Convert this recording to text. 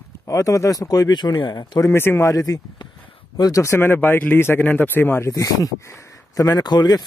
और तो मतलब इसमें कोई भी इशू नहीं आया। थोड़ी मिसिंग मार रही थी वो जब से मैंने बाइक ली सेकंड हैंड तब से ही मार रही थी। तो मैंने खोल के।